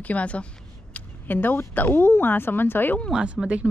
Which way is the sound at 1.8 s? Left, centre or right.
Left.